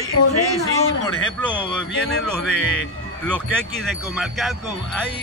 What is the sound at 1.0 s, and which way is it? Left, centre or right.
A man's voice, centre.